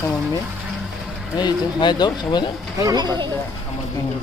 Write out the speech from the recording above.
আমার মেয়ে, এই যে হাই দাও সবাই। আমার।